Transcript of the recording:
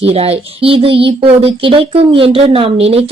இது இப்போது கிடைக்கும் என்று நாம் நினைக்க.